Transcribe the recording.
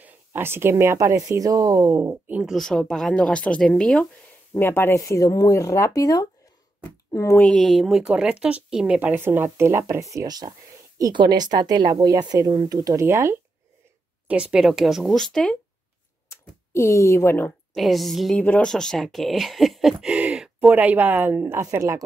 Así que me ha parecido, incluso pagando gastos de envío, me ha parecido muy rápido, muy, muy correctos y me parece una tela preciosa. Y con esta tela voy a hacer un tutorial que espero que os guste. Y bueno, es libros, o sea que por ahí van a hacer la cosa.